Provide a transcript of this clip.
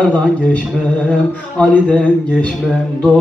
Geçmem, Ali'den geçmem.